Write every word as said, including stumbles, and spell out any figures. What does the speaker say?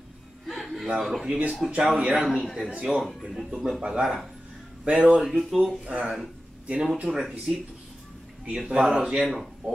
La- lo que yo había escuchado y era mi intención, que el YouTube me pagara. Pero el YouTube ah, tiene muchos requisitos que yo todavía no los lleno.